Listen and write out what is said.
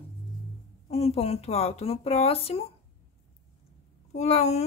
Um ponto alto no próximo, pula um.